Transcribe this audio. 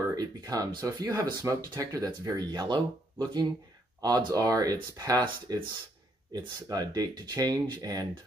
It becomes. So if you have a smoke detector that's very yellow looking, odds are it's past its date to change, and